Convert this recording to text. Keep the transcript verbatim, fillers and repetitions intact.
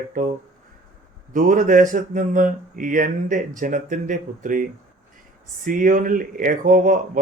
കേട്ടോ, ദൂരദേശത്തുനിന്ന് എന്റെ ജനത്തിന്റെ പുത്രി സീയോനിൽ യഹോവ.